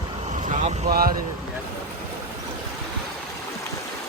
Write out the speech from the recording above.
சாப்பாடு.